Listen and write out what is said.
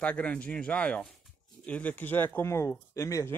Tá grandinho já, ó. Ele aqui já é como emergente.